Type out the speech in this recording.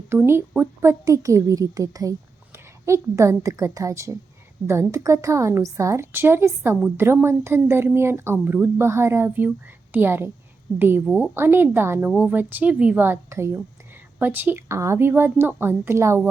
સેતુની ઉત્પત્તિ કેવી રીતે થઈ? એક દંતકથા છે. દંતકથા અનુસાર જ્યારે સમુદ્ર મંથન દરમિયાન અમૃત બહાર આવ્યું ત્યારે દેવો અને દાનવો વચ્ચે વિવાદ થયો. પછી આ વિવાદનો અંત લાવવા.